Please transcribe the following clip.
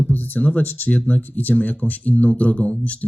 Pozycjonować, czy jednak idziemy jakąś inną drogą niż tym?